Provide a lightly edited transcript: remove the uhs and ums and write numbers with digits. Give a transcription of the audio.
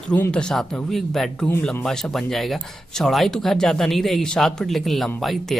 Room था साथ में, वो एक बेडरूम लंबा सा बन जाएगा। चौड़ाई तो खैर ज़्यादा नहीं रहेगी, 7 फीट, लेकिन लंबाई 13।